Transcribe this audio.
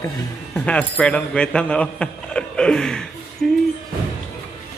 As pernas não aguentam não.